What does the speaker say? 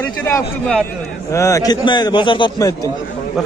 Ha, ketmaydi, bozor tortmaydi. Bir.